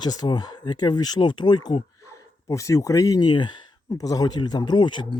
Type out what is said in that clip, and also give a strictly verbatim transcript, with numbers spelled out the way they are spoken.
Яке ввійшло в тройку по всій Україні, ну, по заготівлі там дров чи.